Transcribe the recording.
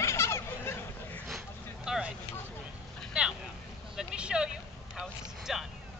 All right. Now, let me show you how it's done.